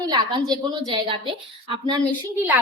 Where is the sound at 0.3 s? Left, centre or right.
Centre.